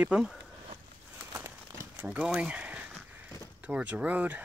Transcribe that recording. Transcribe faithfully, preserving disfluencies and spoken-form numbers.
Keep them from going towards the road.